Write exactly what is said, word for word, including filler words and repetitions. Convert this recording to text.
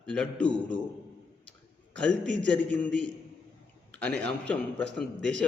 లడ్డూలో కల్తీ జరిగింది అనే అంశం ప్రస్తుతం దేశ.